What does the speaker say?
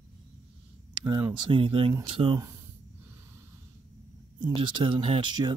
I don't see anything, so it just hasn't hatched yet.